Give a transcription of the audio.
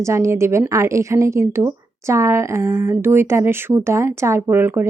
জানিয়ে দিবেন। আর এখানে কিন্তু 2 তারের সুতা 4 পোড়ল করে।